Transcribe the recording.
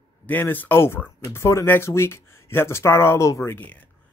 Then it's over. And before the next week, you have to start all over again.